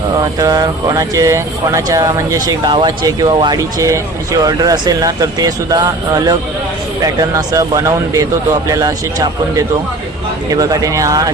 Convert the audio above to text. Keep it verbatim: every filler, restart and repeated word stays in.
अ, तर कोणाचे कोणाच्या म्हणजे असे गावाचे किंवा वाडीचे अशी ऑर्डर असेल ना, तर ते सुद्धा अलग पॅटर्न असं बनवून देतो तो आपल्याला, असे छापून देतो. हे बघा, त्याने हा.